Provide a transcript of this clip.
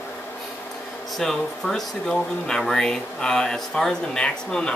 So first, to go over the memory, as far as the maximum amount